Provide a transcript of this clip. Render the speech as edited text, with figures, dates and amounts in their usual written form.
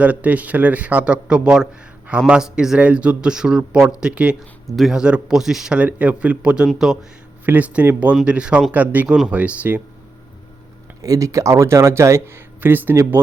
2023 সালের 7 October Hamas Israel যুদ্ধ শুরুর পর থেকে 2025 সালের এপ্রিল পর্যন্ত ফিলিস্তিনি বন্দির সংখ্যা দ্বিগুণ হয়েছে। এদিকে আরও জানা যায়, ফিলিস্তিনি।